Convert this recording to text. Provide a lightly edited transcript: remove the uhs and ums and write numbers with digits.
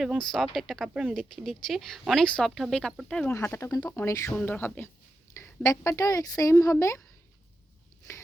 এবং সফট একটা কাপড় আমি দেখিয়ে দিচ্ছি। অনেক সফট হবে কাপড়টা এবং হাতাটাও কিন্তু অনেক সুন্দর হবে। ব্যাকপার্টটা সেম হবে।